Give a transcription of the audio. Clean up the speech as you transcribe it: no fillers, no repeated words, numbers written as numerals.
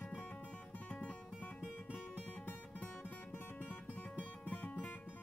(no speech)